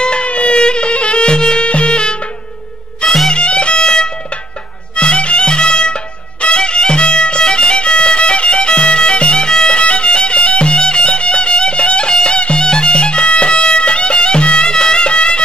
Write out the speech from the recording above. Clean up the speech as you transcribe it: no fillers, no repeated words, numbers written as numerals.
(no speech)